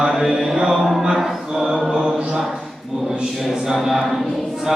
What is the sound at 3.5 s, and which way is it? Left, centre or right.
Speech, centre.